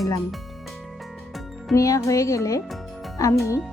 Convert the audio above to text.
নিলাম। নেওয়া হয়ে গেলে আমি